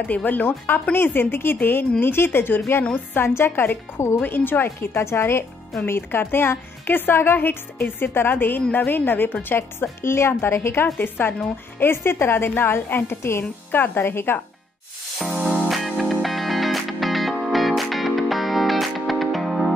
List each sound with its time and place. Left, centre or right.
0.1 s a woman's voice: left
13.4 s a woman's voice: left
15.1 s music: centre